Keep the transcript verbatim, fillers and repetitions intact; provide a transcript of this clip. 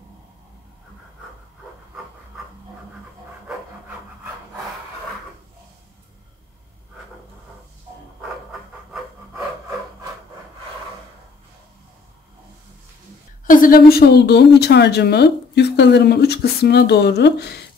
Hazırlamış olduğum iç harcımı yufkalarımın uç kısmına doğru